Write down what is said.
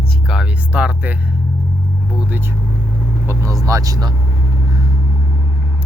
Цікаві старти будуть однозначно.